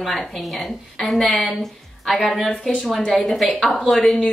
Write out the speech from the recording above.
In my opinion. And then I got a notification one day that they uploaded new